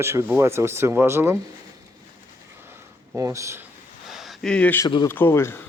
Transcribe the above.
Відбувається ось цим важелем. Ось. І є ще додатковий.